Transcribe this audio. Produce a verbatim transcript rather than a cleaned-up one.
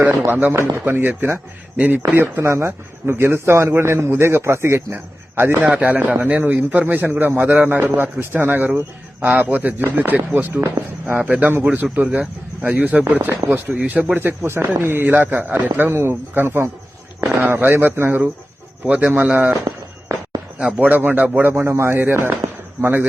నువ్వు వంద మంది కొని చెప్పినా నేను ఇప్పుడు చెప్తున్నా, నువ్వు గెలుస్తావని కూడా నేను ముందేగా ప్రసిగట్టిన. అది నా టాలెంట్ అన్న. నేను ఇన్ఫర్మేషన్ కూడా మధురా నగరు, ఆ కృష్ణానగరు, ఆ పోతే Jubilee check post, ఆ పెద్దమ్మ గుడి చుట్టూరుగా, ఆ Yousufguda check post, Yousufguda check post అంటే నీ ఇలాకా అది ఎట్లా నువ్వు కన్ఫర్మ్. రహమత్ నగరు పోతే మళ్ళా ఆ బోరబండ, బోరబండ మా ఏరియాలో మనకు.